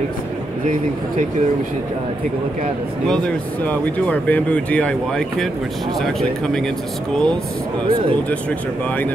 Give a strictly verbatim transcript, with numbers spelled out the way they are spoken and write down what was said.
Is there anything particular we should uh, take a look at that's new? Well, there's uh, we do our bamboo D I Y kit, which is actually Okay. coming into schools. Uh, Really? School districts are buying them.